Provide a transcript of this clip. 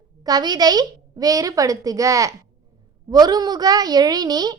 கவிதை வேறுபடுத்துக. ஒருமுக எழினி.